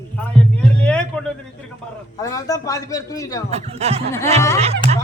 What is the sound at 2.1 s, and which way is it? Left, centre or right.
A man's voice, centre.